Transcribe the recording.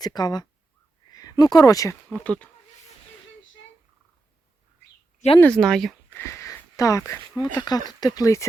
Цікава. Ну, коротше, отут. Я не знаю. Так, ну така тут теплиця.